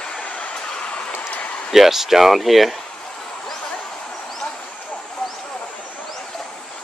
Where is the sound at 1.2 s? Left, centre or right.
Left.